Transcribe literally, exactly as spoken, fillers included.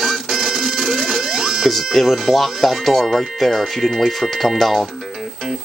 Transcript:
Because it would block that door right there if you didn't wait for it to come down.